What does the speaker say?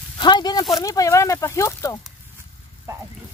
Ay, vienen por mí para llevarme para Houston.